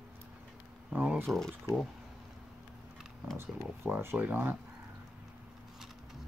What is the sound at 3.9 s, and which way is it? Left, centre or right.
Speech, right.